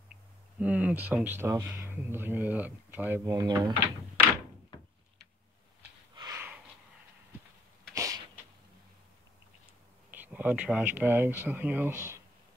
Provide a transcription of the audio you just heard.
Some stuff. Nothing really that valuable in there. Just a lot of trash bags, nothing else.